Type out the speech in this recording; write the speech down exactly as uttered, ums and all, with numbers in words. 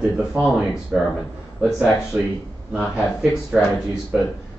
Did the following experiment. Let's actually not have fixed strategies, but